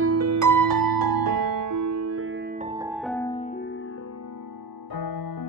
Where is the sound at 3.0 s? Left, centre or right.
Centre.